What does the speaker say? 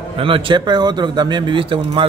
Bueno, Chepe es otro que también viviste un mal